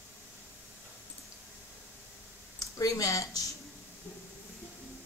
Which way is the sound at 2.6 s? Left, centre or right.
Left.